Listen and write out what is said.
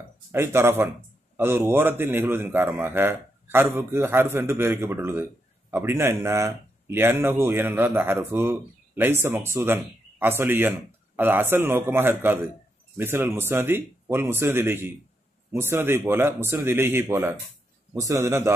ஐ தரஃபன், அது ஒரு ஓரத்தில் நிகழ்வதன் காரணமாக ஹர்ஃபுக்கு ஹர்ஃப் என்று பெயர் வைக்கப்பட்டுள்ளது. அப்படின்னா என்ன? லியன்னஹு, ஏனென்றால் அந்த ஹர்ஃபு லைச மக்சூதன் அசலியன், அது அசல் நோக்கமாக இருக்காது. மிஸ்லல் முஸ்னதி ஒல் முஸ்னத் இலைஹி, முஸ்னதை போல, முஸ்னத் இலைஹி போல. முஸ்னதுனா.